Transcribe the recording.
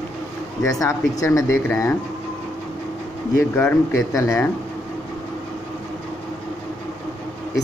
जैसा आप पिक्चर में देख रहे हैं, ये गर्म केतल है।